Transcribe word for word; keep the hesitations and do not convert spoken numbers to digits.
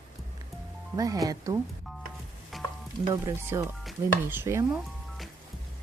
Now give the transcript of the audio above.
вегету. Добре все вимішуємо.